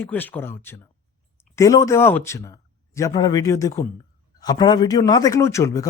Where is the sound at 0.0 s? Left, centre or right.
Centre.